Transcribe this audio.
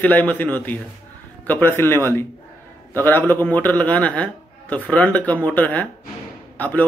सिलाई मशीन होती है कपड़ा सिलने वाली। तो अगर आप लोग को मोटर लगाना है तो फ्रंट का मोटर है, आप लोग।